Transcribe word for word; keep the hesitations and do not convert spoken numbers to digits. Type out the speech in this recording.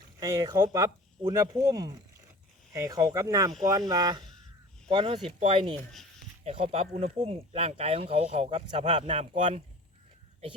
ให้เขาปรับอุณหภูมิ ให้เขากับน้ำก่อนว่า ก่อนเขาสิปล่อยนี่ ให้เขาปรับอุณหภูมิร่างกายของเขาเขากับสภาพน้ำก่อน